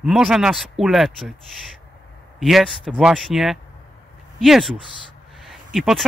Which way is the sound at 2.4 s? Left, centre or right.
Centre.